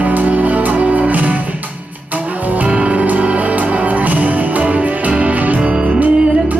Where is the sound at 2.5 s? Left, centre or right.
Right.